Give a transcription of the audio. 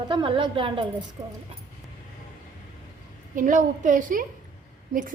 తర్వాత మళ్ళీ గ్రైండర్ చేసుకోవాలి. ఇందులో ఉప్పు వేసి మిక్సీ.